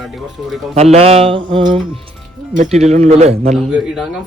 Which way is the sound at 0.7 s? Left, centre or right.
Right.